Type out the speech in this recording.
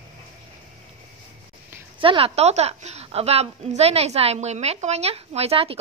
Rất là tốt ạ. Và dây này dài 10 m các bác nhé. Ngoài ra thì